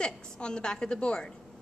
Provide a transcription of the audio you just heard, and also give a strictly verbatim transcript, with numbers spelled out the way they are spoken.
Six on the back of the board.